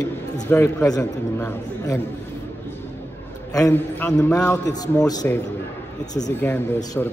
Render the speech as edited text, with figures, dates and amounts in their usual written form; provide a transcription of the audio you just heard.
It's very present in the mouth, and on the mouth it's more savory. It's again the sort of